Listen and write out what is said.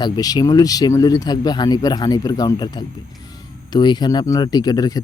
থাকবে, শিমুলির শিমুলিরই থাকবে, হানিফের হানিফের কাউন্টার থাকবে। তো এখানে আপনারা টিকিটের ক্ষেত্রে।